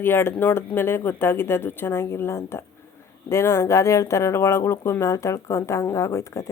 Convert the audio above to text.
ಎಳ್ದು ನೋಡಿದ್ಮೇಲೆ ಗೊತ್ತಾಗಿದ್ದು ಅದು ಚೆನ್ನಾಗಿಲ್ಲ ಅಂತ. ಅದೇನೋ ಗಾದೆ ಹೇಳ್ತಾರಲ್ಲ, ಒಳಗುಳುಕು ಮ್ಯಾಲೆ ತಳ್ಕೊ ಅಂತ, ಹಂಗಾಗೋಯ್ತು ಕತೆ.